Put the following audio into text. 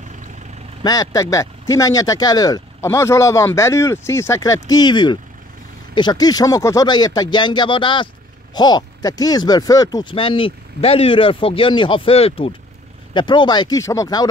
Mehettek be, ti menjetek elől. A mazsola van belül, szíszekret kívül. És a kis homokhoz odaértek gyenge vadászt, ha te kézből föl tudsz menni, belülről fog jönni, ha föl tud. De próbálj kis homoknál oda.